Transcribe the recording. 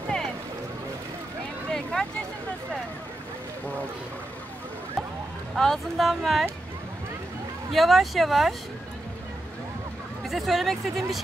Ne? Emre, kaç yaşındasın? 16. Ağzından ver. Yavaş yavaş. Bize söylemek istediğin bir şey.